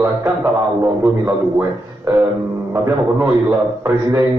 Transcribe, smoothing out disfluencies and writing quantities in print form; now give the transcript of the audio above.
Cantagallo 2002. Abbiamo con noi il presidente.